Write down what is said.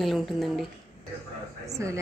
ఉంటుందండి. సో ఇలా.